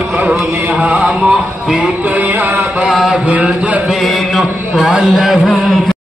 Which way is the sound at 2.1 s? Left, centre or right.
Right.